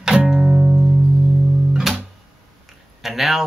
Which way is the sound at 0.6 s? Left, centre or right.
Right.